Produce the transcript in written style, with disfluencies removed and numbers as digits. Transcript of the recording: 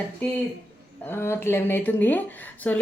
11 అవుతుంది. సో.